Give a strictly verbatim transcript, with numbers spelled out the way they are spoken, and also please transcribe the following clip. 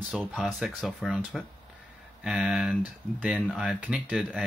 Installed Parsec software onto it, and then I've connected a